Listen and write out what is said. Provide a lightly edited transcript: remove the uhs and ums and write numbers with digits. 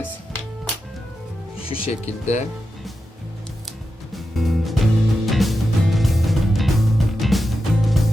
Şu şekilde.